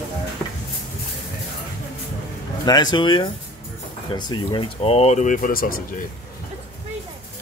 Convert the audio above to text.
Nice over here. You can see you went all the way for the sausage, eh? It's freezing.